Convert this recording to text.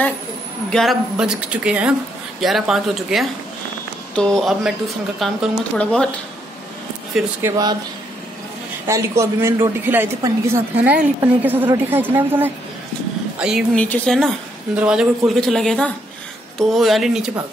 11 बज चुके हैं, 11:05 हो चुके हैं। तो अब मैं ट्यूशन का काम करूँगा थोड़ा बहुत, फिर उसके बाद एली को अभी मैंने रोटी खिलाई थी पनीर के साथ, है ना एली? पनीर के साथ रोटी खाई थी ना अभी तूने। ये नीचे से ना दरवाजे को खोल के चला गया था, तो एली नीचे भाग।